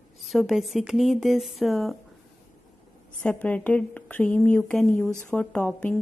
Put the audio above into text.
So basically this separated cream you can use for topping.